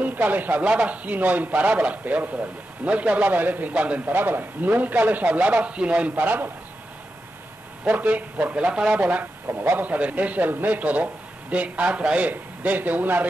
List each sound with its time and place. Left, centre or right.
0.0 s a man's voice: right
7.8 s a man's voice: right
9.5 s a man's voice: right
9.8 s a man's voice: right